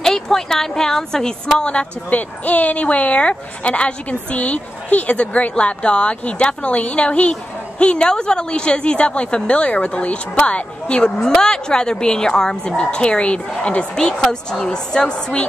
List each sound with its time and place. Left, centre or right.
0.0 s a woman's voice: centre